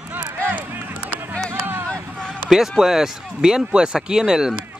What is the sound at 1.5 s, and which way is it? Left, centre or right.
Vehicle, right.